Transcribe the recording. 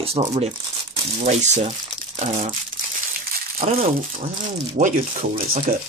It's not really a racer. I don't know what you'd call it. It's like a